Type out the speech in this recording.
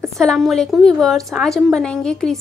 अस्सलामुअलैकुम व्यूअर्स, आज हम बनाएंगे।